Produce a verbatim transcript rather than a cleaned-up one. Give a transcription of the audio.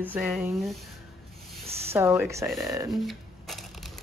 Amazing. So excited.